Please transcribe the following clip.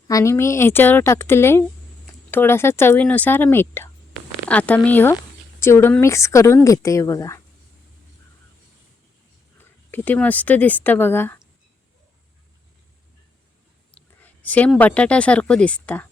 आणि मी ह्याच्यावर टाकतले थोडासा चवीनुसार मीठ. आता मी हो चिवडं मिक्स करून घेते. बघा किती मस्त दिसतं बघा, सेम बटाट्यासारखं दिसता.